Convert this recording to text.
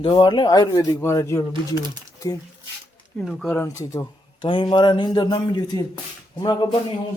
દવા એટલે આયુર્વેદિક મારે જે બીજી થી એનું કારણથી તો અહીં મારા નીંદર નમી ગઈ હતી. હમણાં ખબર નહીં હું.